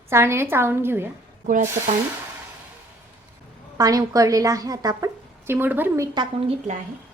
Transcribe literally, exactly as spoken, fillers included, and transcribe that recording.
चाळणीने चाळून घेऊया. गुळाचं पाणी पाणी उकळलेलं आहे. आता आपण चिमूटभर मीठ टाकून घेतलं आहे.